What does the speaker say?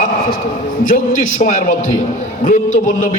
যৌক্তিক সময়ের মধ্যে গুরুত্বপূর্ণ।